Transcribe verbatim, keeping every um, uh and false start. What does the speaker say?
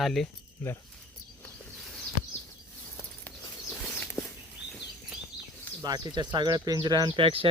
आले धर. बाकीच्या सगळ्या पिंजऱ्यांपेक्षा.